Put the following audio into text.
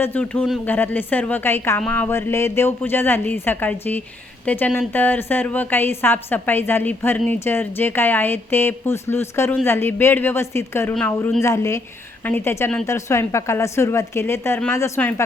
उठून घरातले सर्व काही कामं आवरले, देवपूजा झाली सकाळची, त्याच्यानंतर सर्व काही साफसफाई झाली, फर्निचर जे काय आहे ते पुसलूस करून झाली, बेड व्यवस्थित करून आवरून झाले आणि त्याच्यानंतर स्वयंपाकाला सुरुवात केली. तर माझा स्वयंपाक.